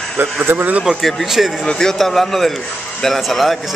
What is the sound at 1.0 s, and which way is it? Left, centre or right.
Speech, centre.